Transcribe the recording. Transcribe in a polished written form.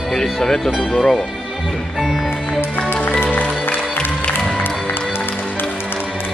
Елисавета Тодорова.